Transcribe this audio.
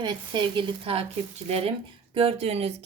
Evet sevgili takipçilerim, gördüğünüz